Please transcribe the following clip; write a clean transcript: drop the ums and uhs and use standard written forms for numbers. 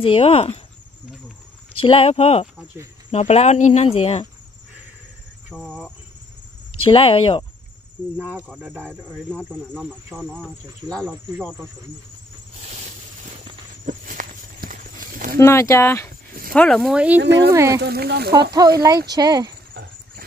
Gì á? Chỉ lại ở phô. Nó phải lại ăn ít năng gì à? Chỉ lại ở yo. Nó có đại đại ở nó cho nó mà cho nó chỉ lại là cho cho số. Nó cha, thôi là mua ít nữa này, họ thôi lấy che.